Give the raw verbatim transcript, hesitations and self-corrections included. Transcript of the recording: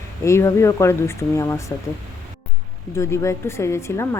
এইভাবেই ও করে দুষ্টুমি আমার সাথে। যদি বা একটু সেজেছিলাম।